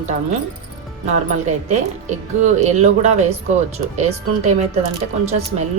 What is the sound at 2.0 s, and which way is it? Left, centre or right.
A woman's voice, right.